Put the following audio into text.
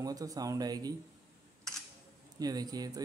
तो साउंड आएगी। ये देखिए, तो।